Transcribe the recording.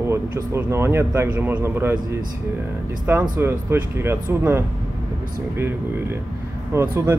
Вот, ничего сложного нет. Также можно брать здесь дистанцию с точки или от судна, допустим, к берегу или... Ну, от судна.